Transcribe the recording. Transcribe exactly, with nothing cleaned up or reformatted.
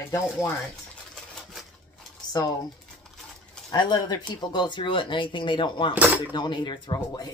I don't want. So I let other people go through it, and anything they don't want, we either donate or throw away.